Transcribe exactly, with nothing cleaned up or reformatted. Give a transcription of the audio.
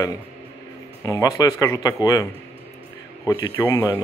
Ну, масло, я скажу, такое, хоть и темное, но.